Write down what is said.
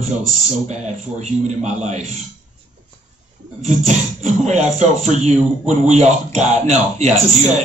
Felt so bad for a human in my life. The way I felt for you when we all got to set.